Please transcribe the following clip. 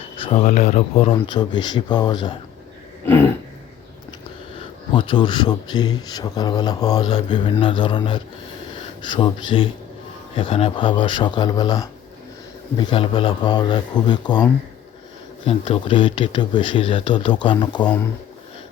সকালে আরও বরঞ্চ বেশি পাওয়া যায়। প্রচুর সবজি সকালবেলা পাওয়া যায়, বিভিন্ন ধরনের সবজি এখানে পাওয়া সকালবেলা। বিকালবেলা পাওয়া যায় খুবই কম, কিন্তু রেট একটু বেশি, যেহেতু দোকান কম।